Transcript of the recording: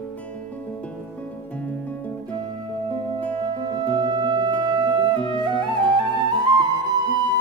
(no speech)